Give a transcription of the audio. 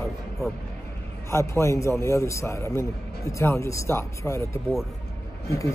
Or High Plains on the other side. I mean, the town just stops right at the border. You can